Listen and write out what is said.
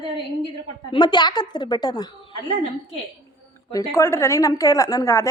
ಹೆಂಗಿದ್ರು ಕೊಡ್ತಾನೆ. ಮತ್ತೆ ಯಾಕತ್ತೀರಿ ಬೆಟ್ಟನ? ಅಲ್ಲ, ನಂಬಿಕೆ. ಇಟ್ಕೊಳ್ರಿ, ನನಗೆ ನಂಬಿಕೆ ಇಲ್ಲ. ನನ್ಗೆ ಅದೇ.